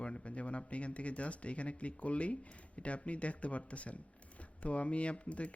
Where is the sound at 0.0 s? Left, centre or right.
Left.